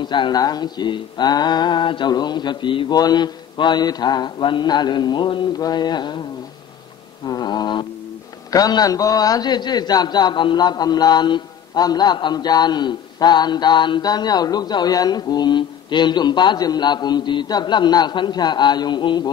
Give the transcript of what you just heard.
ၸၢင်ႈလၢင်ၶီႇပႃး ၸဝ်ႈလူင်ၶျွတ်ႈၽီၵူၼ်း ၵွႆးထႃႈဝၼ်းၼႃႈလိူၼ်မူၼ်းၵွႆး။ ၵမ်းၼၼ်ႉ ပေႃးဝႃႈ ၸေႇၸေႇၸၢပ်ႈၸၢပ်ႈ ဢမ်ႇလပ်းဢမ်ႇလၢၼ်ႇ ဢမ်ႇလပ်းဢမ်ႇၸၢၼ်ႇ တၢၼ်ႇတၢၼ်ႇတၼ်းယဝ်ႉ လုၵ်ႉၸဝ်ႈႁႅၼ်းၵုမ်ႇ တဵမ်တုမ်ႇပႃးၸဵမ်လႃႇပုမ်ႇ တီႈတပ်ႉလပ်ႉၼၢၵ်ႈၽၼ်းၽျႃး ဢႃႇယုင်ႇဢုင်ႇပုမ်ႇ